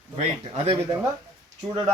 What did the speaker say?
Wait. అదే విధంగా చూడడానికి.